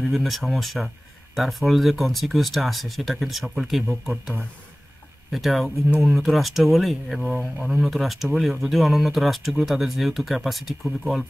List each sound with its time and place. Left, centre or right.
0.0 s speech: centre
4.1 s speech: right
5.3 s speech: centre